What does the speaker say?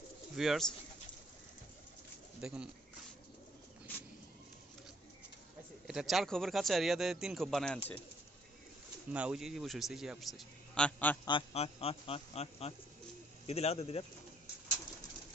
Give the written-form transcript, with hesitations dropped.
Viewers দেখুন, এটা চার খোপের খাঁচা, রিয়াদে তিন খোপ বানায় আনছে। না, ওই যে বসে, এই যে বসে। আয় আয় আয় আয় আয় আয় আয় আয়, দিদি লাগতে দিদি।